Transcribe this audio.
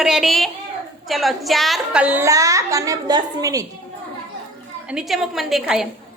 Ready? ચલો, 4 કલાક અને 10 મિનિટ. નીચે મૂક, મને દેખાય એમ.